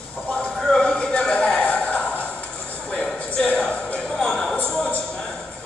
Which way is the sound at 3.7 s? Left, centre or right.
Centre.